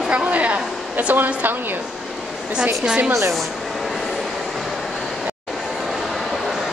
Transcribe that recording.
Yeah, that's the one I was telling you. The That's nice. Similar one.